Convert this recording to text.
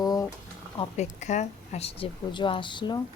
অপেক্ষা আর যে পুজো আসলো।